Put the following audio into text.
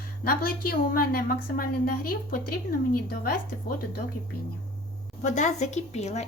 На плиті у мене максимальний нагрів, потрібно мені довести воду до кипіння. Вода закипіла.